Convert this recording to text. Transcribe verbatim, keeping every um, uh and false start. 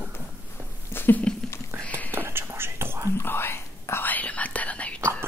T'en as déjà mangé trois. Ouais. Ah ouais, le matin, elle en a eu deux.